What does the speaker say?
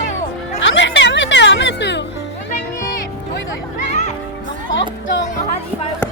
안 그랬어요, 안 그랬어요, 안 그랬어요. 선생님, 저희가 걱정하지 말고.